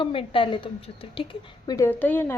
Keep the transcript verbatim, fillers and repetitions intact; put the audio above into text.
Comment आले तुमच्या तर ठीक आहे, व्हिडिओ तर येणार.